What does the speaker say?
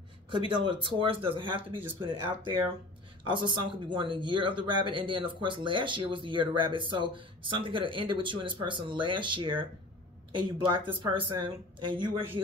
Could be dealing with a Taurus, doesn't have to be, just put it out there. Also, some could be born in the year of the rabbit. And then, of course, last year was the year of the rabbit. So something could have ended with you and this person last year, and you blocked this person, and you were healed.